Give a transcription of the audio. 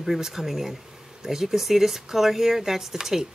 Debris was coming in. As you can see, this color here, that's the tape.